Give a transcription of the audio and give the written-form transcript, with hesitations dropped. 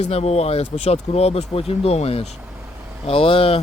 Різне буває. Спочатку робиш, потім думаєш. Але.